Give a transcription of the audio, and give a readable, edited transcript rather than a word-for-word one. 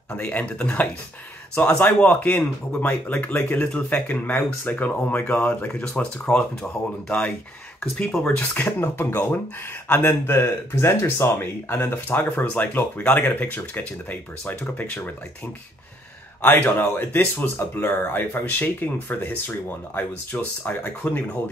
And they ended the night. So as I walk in with my, like a little feckin' mouse, like, oh my God, like I just wanted to crawl up into a hole and die. Because people were just getting up and going. And then the presenter saw me, and then the photographer was like, look, we got to get a picture to get you in the paper. So I took a picture with, I think, I don't know, this was a blur. If I was shaking for the history one, I was just, I couldn't even hold